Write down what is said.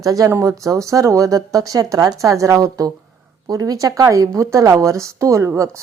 जन्मोत्सव सर्व दत्तक्षेत्रात साजरा होतो. पूर्वीच्या काळी भूतलावर स्थूल.